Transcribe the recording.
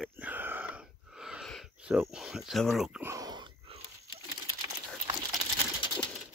So let's have a look.